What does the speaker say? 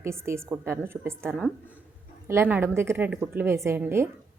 Piece తీసుకుంటాను, చూపిస్తాను. ఇలా నడుము దగ్గర 2 కుట్లు వేసేయండి.